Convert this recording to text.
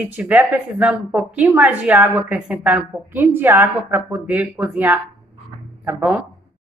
Se tiver precisando um pouquinho mais de água, acrescentar um pouquinho de água para poder cozinhar, tá bom?